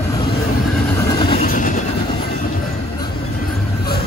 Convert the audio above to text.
(no speech)